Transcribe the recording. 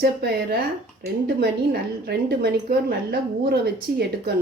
பச்சைப்பயிரை 2 மணிக்கூர் நல்லா ஊற வச்சு எடுக்கணும்.